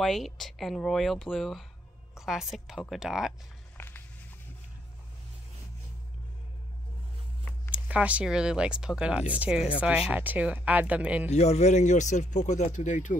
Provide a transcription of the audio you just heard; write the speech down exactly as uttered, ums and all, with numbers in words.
White and royal blue classic polka dot. Kashi really likes polka dots too, Yes, I so I had to add them in. You are wearing yourself polka dot today too.